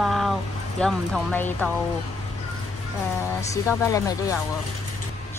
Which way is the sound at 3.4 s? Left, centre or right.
Centre.